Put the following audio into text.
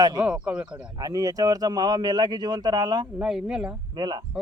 आली. हो, कवळे कडे आले. आणि याच्यावरचा मावा मेला की जिवंत राहिला? नाही, मेला. मेला. हो.